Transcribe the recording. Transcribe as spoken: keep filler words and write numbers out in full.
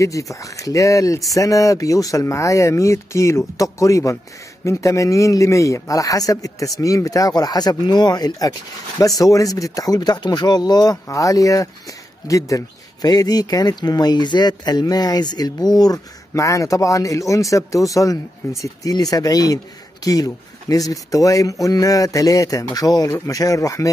في خلال سنة بيوصل معايا مية كيلو تقريبا، من تمانين ل مية على حسب التسمين بتاعك وعلى حسب نوع الأكل، بس هو نسبة التحويل بتاعته ما شاء الله عالية جدا. فهي دي كانت مميزات الماعز البور معانا. طبعا الأنثى بتوصل من ستين ل سبعين كيلو، نسبة التوائم قلنا تلاتة ما شاء ما شاء الرحمن.